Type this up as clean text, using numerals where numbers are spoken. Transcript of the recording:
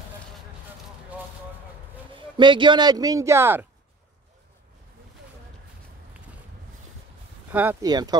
Még jön egy mindjárt! Hát ilyen.